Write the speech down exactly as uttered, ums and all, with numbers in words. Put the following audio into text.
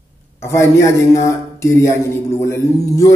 Afa ni aje nga teriya ñini bulu wala.